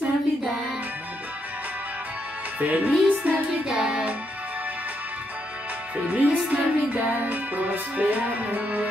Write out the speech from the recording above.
Navidad. Feliz Navidad. Feliz Navidad. Prospero.